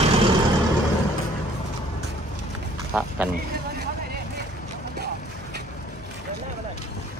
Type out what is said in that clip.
คละกัน